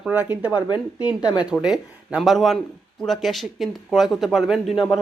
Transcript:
আপনারা কিনতে পারবেন তিনটা মেথডে। নাম্বার 1, পুরো ক্যাশে ক্রয় করতে পারবেন। 2 নাম্বার।